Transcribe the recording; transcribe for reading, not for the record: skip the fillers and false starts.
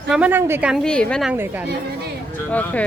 มานั่งด้วยกันพี่มานั่งด้วยกัน โอเค